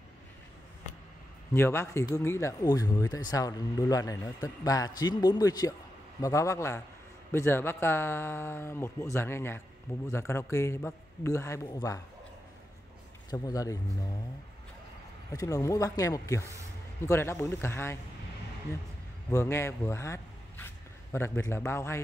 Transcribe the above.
Nhiều bác thì cứ nghĩ là ôi giời, tại sao đôi loa này nó tận 39-40 triệu. Báo cáo bác là bây giờ bác một bộ dàn nghe nhạc, một bộ dàn karaoke, bác đưa hai bộ vào trong một gia đình nó nói chung là mỗi bác nghe một kiểu, nhưng con này đáp ứng được cả hai nhé, vừa nghe vừa hát và đặc biệt là bao hay.